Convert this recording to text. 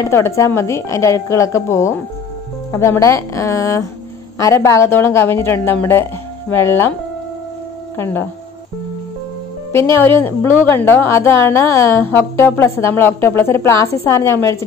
തുടച്ചാൽ മതി, അതിന്റെ അഴുക്കുകളൊക്കെ പോവും. അപ്പോൾ നമ്മുടെ അര ഭാഗത്തോളം കവിഞ്ഞിട്ടുണ്ട് നമ്മുടെ വെള്ളം, കണ്ടോ. പിന്നെ ഒരു ബ്ലൂ കണ്ടോ, അതാണ് ഒക്ടോപ്ലസ്. നമ്മൾ ഒക്ടോപ്ലസ് ഒരു പ്ലാസ്റ്റിക് സാധനം ഞാൻ മേടിച്ചിട്ട്.